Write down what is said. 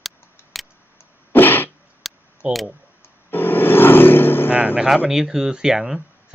โอ นะครับ อันนี้คือเสียง